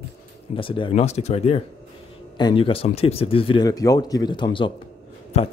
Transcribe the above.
And that's the diagnostics right there. And you got some tips. If this video helped you out, give it a thumbs up. Fat.